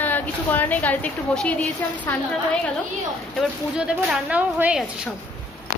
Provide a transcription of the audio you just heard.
কিছু করার নেই, গাড়িতে একটু বসিয়ে দিয়েছি আমি। স্নান টান হয়ে গেল, এবার পুজো দেবো, রান্নাও হয়ে গেছে সব।